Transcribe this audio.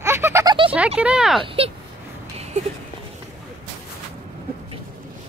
Check it out.